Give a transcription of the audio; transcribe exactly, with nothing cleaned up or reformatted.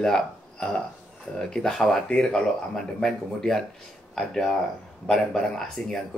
Uh, kita khawatir kalau amandemen kemudian ada barang-barang asing yang